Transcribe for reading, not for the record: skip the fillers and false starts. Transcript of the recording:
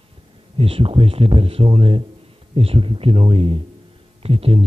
E su queste persone e su tutti noi che tendiamo.